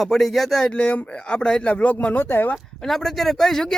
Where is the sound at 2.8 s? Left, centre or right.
Centre.